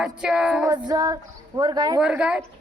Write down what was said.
सुवज्जल वर्ग आहेत. वर्ग आहेत.